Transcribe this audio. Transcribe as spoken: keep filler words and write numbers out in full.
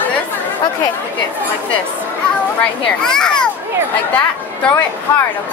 This? Okay. Look it, like this. Right here. Like that. Throw it hard, okay?